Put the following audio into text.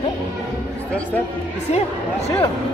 Stop, stop. Ici? Sûr?